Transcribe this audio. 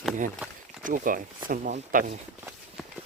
Rub kom txhob mob taw.